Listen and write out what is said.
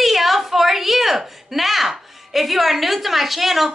Video for you. Now, if you are new to my channel,